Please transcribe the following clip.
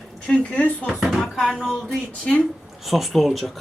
Çünkü soslu makarna olduğu için Soslu olacak.